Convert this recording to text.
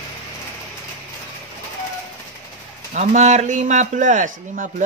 Nomor 15.